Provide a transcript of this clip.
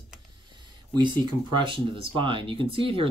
We see compression to the spine. You can see it here.